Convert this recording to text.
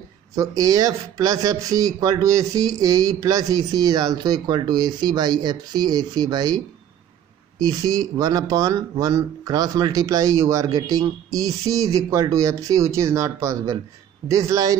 So AF plus FC equal to AC, AE plus EC is also equal to AC by FC, AC by EC, 1 upon 1 cross multiply, you are getting EC is equal to FC, which is not possible. This line.